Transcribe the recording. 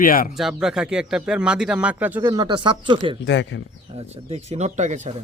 Pair. জাবরা খাকি একটা pair, মাদিটা মাকড়া চোখের, নটা সাপ চোখের। দেখেন। আচ্ছা দেখছি, নটটাকে ছাড়েন।